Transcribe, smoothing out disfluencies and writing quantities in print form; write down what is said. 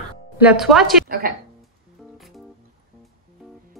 Let's watch it. Okay.